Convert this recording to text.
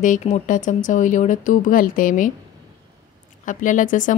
एक मोठा चमचा होईल एवढं तूप घालते मी. आपल्याला जसं